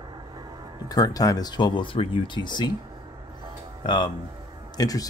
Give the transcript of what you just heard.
The current time is 12:03 UTC. Interesting.